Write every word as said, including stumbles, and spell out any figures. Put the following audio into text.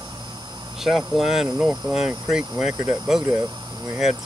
South Blind and North Blind Creek. We anchored that boat up, and we had